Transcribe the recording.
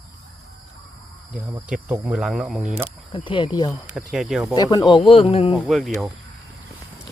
เดี๋ยวเรามาเก็บตกมือหลังเนาะหมองนี้เนาะ กันแท่เดียว กระเทียเดียวบ่ แต่เพิ่นออกเวิร์กหนึ่ง ออกเวิร์กเดียว